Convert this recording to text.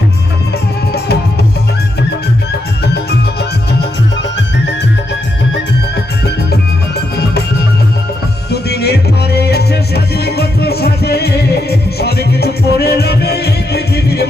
দুদিনের পরে এসে সাজলি কত সাজে, সব কিছু পড়ে রবে এই পৃথিবীর।